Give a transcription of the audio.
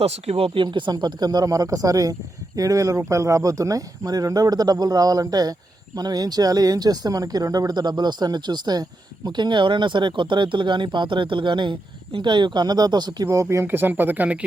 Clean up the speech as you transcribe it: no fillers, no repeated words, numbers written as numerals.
Sukhibhava PM Kisan పథకం ద్వారా మరొకసారి 7,000 రూపాయలు రాబోతున్నాయి. మరి రెండో విడత డబ్బులు రావాలంటే మనం ఏం చేయాలి, ఏం చేస్తే మనకి రెండో విడత డబ్బులు వస్తాయని చూస్తే, ముఖ్యంగా ఎవరైనా సరే కొత్త రైతులు కానీ పాత రైతులు కానీ ఇంకా ఈ యొక్క అన్నదాత సుఖీభవ పిఎం కిసాన్ పథకానికి